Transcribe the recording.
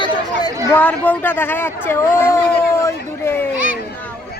বর বউটা দেখা যাচ্ছে ওই দূরে।